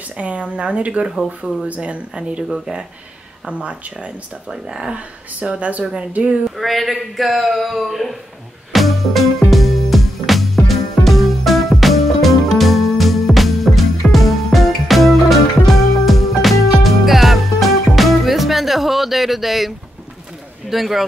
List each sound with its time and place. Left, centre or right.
0.2 s speech: right
1.0 s speech: centre
1.7 s speech: right
2.5 s speech: centre
3.4 s speech: right
4.5 s speech: centre
4.9 s speech: right
6.5 s speech: centre
8.7 s music: centre
20.7 s speech: centre